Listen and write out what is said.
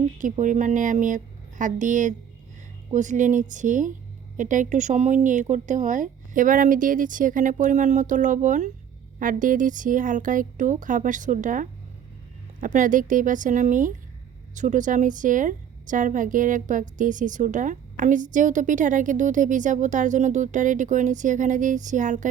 কি পরিমাণে আমি হাত দিয়ে কষলিয়ে নিচ্ছি। এটা একটু সময় নিয়ে করতে হয়। এবার আমি দিয়ে দিচ্ছি এখানে পরিমাণ মতো লবণ, আর দিয়ে দিচ্ছি হালকা একটু খাবার সোডা। আপনারা দেখতেই পাচ্ছেন আমি ছোটো চামচের 4 ভাগের 1 ভাগ দিয়েছি সোডা। আমি যেহেতু পিঠাটাকে দুধে ভিজাবো তার জন্য দুধটা রেডি করে নিচ্ছি। এখানে দিয়েছি হালকা।